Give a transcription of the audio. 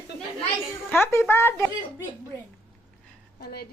Happy birthday. Big brain.